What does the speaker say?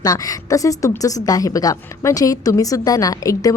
ना, तसेच तुमचंसुद्धा आहे बघा. म्हणजे तुम्हीसुद्धा ना एकदम.